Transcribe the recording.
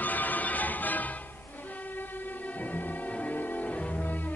(no speech)